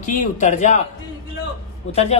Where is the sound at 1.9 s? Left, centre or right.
Left.